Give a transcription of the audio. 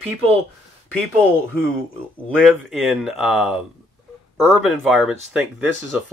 People who live in urban environments think this is a